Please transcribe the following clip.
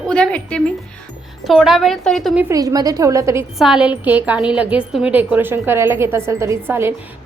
उद्या भेटते मी. थोडा वेळ तरी तुम्ही फ्रीजमध्ये ठेवलं तरी चालेल केक आणि लगेच तुम्ही डेकोरेशन करायला घेत असाल तरी चालेल.